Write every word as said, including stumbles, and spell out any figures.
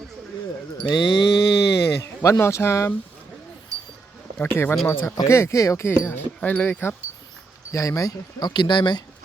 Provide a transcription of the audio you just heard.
นี่ One more time. โอเค one more time. โอเค โอเค โอเคให้เลยครับ ใหญ่ไหม เอากินได้ไหม